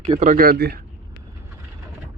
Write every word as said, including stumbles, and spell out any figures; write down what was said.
Jakie tragedie.